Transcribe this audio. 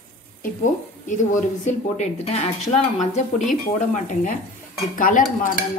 இப்போது இது ஒரு விசில் போட்டு எடுத்துட்டேன். ஆக்சுவலாக நான் மஞ்சள் பொடியே போட மாட்டேங்க. இது கலர் மாறினால.